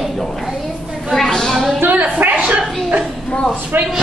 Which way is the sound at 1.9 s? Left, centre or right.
Right.